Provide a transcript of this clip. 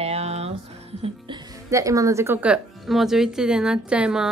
よ。で、今の時刻、もう11時になっちゃいま